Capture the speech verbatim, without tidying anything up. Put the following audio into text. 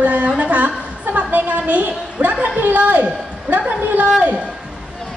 แล้วนะคะ สมัครในงานนี้รับทันทีเลย รับทันทีเลย